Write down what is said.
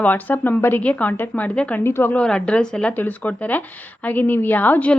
WhatsApp ನಂಬರಿಗೆ contact ಮಾಡಿದರೆ ಖಂಡಿತವಾಗ್ಲೂ ಅವ್ರ ಅಡ್ರೆಸ್ ಎಲ್ಲ ತಿಳಿಸ್ಕೊಡ್ತಾರೆ. ಹಾಗೆ ನೀವು ಯಾವ.